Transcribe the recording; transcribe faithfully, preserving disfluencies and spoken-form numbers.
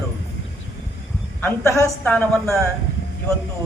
ಅಂತಹ ಸ್ಥಾನವನ್ನು ಇವತ್ತು.